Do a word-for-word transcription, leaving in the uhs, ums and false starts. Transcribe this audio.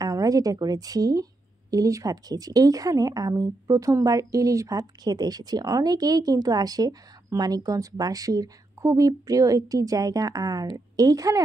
আমরা যেটা করেছি, ইলিশ ভাত খেয়েছি। এইখানে আমি প্রথমবার ইলিশ ভাত খেতে এসেছি। অনেকেই কিন্তু আসে, মানিকগঞ্জবাসীর খুবই প্রিয় একটি জায়গা। আর এইখানে।